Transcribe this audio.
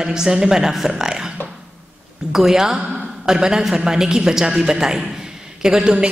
वसल्लम ने मना फरमाया। गोया और मना फरमाने की वजह भी बताई कि अगर तुमने।